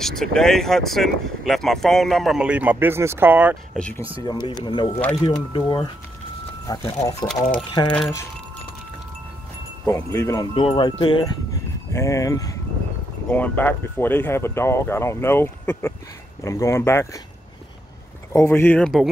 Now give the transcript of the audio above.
Today, Hudson left my phone number. I'm gonna leave my business card. As you can see, I'm leaving a note right here on the door. I can offer all cash. Boom, leave it on the door right there. And I'm going back before they have a dog. I don't know. But I'm going back over here. But